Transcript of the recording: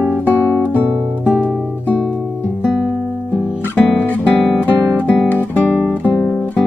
(no speech)